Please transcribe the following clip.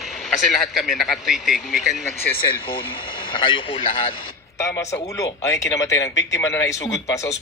Kasi lahat kami nakatitig, may kanya nagse-cellphone, nakayuko lahat. Tama sa ulo ang ikinamatay ng biktima na naisugod pa sa ospital.